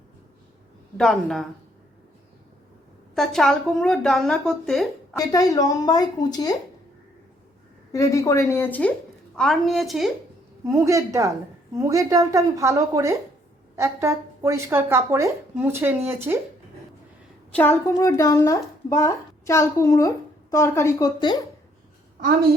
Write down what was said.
ডালনা। তা চাল কুমড়োর ডালনা করতে এটাই লম্বায় কুচিয়ে রেডি করে নিয়েছি। আর নিয়েছি মুগের ডাল। মুগের ডালটা আমি ভালো করে একটা পরিষ্কার কাপড়ে মুছে নিয়েছি। চাল কুমড়োর ডালনা বা চাল কুমড়োর তরকারি করতে আমি